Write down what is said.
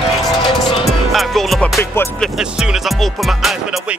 I roll up a big boy spliff as soon as I open my eyes when I wake.